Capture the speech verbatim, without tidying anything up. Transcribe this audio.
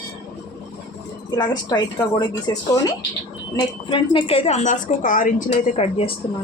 ఇలాగ స్ట్రైట్గా కూడా గీసేసుకొని neck front neck అయితే అందాజుకు ఒక ఆరు ఇంచులు అయితే కట్ చేస్తున్నాను.